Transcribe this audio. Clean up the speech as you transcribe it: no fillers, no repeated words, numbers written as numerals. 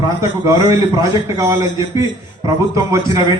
ప్రాంతకు Gouravelli project కావాలని చెప్పి ప్రభుత్వం వచ్చిన వెంటనే.